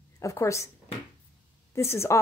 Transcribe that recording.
Of course, this is